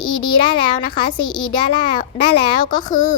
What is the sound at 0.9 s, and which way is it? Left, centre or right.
Speech, centre.